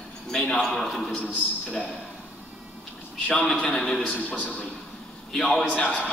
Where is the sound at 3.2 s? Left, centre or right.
Centre.